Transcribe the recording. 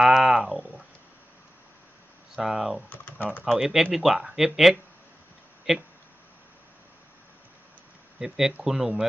Sound เอา FX ดีกว่า FX X FX คุณหนุ่ม.